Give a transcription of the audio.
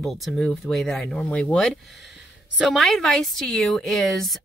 To move the way that I normally would. So my advice to you is